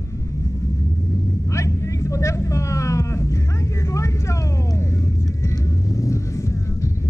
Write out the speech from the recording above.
はい、入り口も手を振ってます。サンキューご愛聴。